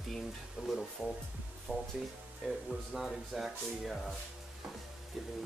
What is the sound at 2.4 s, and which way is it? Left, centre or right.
Speech, centre.